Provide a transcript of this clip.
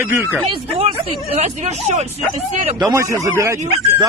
Бирка. Весь двор стоит развершен, все это серым. Домой сейчас забирайте.